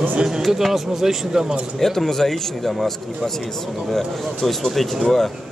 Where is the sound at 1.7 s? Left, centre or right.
Centre.